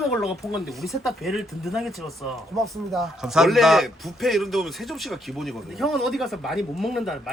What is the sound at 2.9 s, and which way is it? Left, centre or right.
A man's voice, centre.